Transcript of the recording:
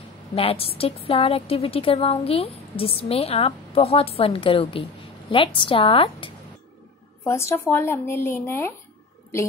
Match stick flower activity करवाऊंगी जिसमें आप बहुत फन करोगे। Let's start. First of all हमने लेना है प्लेन।